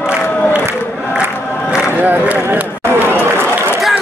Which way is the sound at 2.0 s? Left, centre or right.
Right.